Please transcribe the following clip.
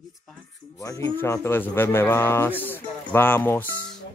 Vážení přátelé, zveme vás, vamos.